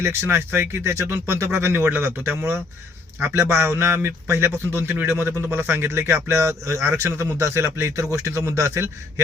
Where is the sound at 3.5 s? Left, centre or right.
Right.